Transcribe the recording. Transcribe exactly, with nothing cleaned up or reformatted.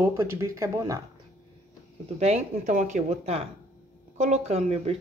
Sopa de bicarbonato. Tudo bem? Então, aqui eu vou tá colocando meu